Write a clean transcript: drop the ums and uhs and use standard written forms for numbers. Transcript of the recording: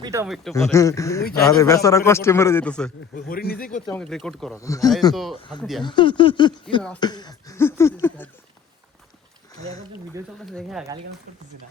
পিটামু একটু পরে। আরে বেচারা কষ্টে মরে যেতেছে। ওই হরিণ নিজেই করছে আমাকে রেকর্ড করো, কিন্তু ভাই তো হাত দিয়া কি আস্তে আস্তে আস্তে। এখন তো ভিডিও চলতেছে দেখে গালি গালাজ করতেছি না।